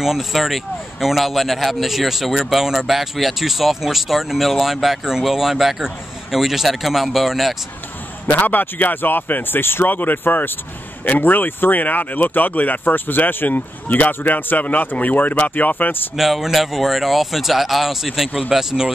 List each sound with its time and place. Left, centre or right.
0.0 s a man's voice: centre
8.3 s speech: left
16.2 s a man's voice: centre